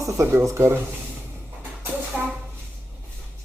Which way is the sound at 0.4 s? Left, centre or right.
Right.